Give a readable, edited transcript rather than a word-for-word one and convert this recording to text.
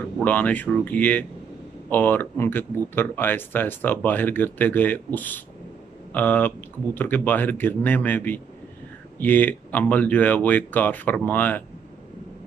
उड़ाने शुरू किए और उनके कबूतर आहिस्ता आहिस्ता बाहर गिरते गए। उस कबूतर के बाहर गिरने में भी ये अमल जो है वो एक कारफरमा है।